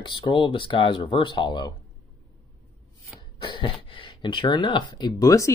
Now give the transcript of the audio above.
Scroll of the Skies Reverse Holo. And sure enough, a Blissey